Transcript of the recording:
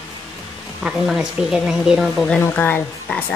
Aking mga speaker na hindi naman po ganun kataas.